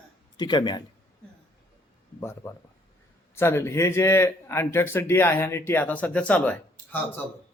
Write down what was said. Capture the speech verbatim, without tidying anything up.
ती कमी आली. बरं बरं बरं चालेल. हे जे अँटॉक्स डी आहे आणि टी आता सध्या चालू आहे. हा, चालू.